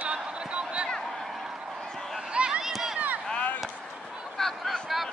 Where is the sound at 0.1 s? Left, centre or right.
Right.